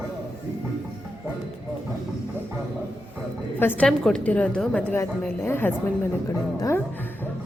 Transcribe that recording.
First time ಕೊಡ್ತಿರೋದು ಮದುವೆ ಆದಮೇಲೆ husband ಮನೆ ಕಡೆಯಿಂದ.